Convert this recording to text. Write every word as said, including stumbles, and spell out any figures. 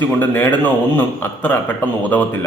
കൊണ്ട് നേടുന്ന ഒന്നും അത്ര പെട്ടെന്ന് ഉതവത്തില്ല.